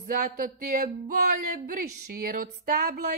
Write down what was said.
Zato ti je bolje briši, jer od stabla.